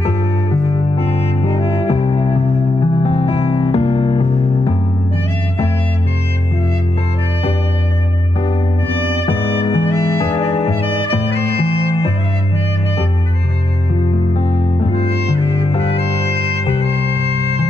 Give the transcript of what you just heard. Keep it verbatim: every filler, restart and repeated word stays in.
(no speech)